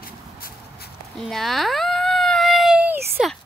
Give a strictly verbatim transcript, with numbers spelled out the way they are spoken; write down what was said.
Nice!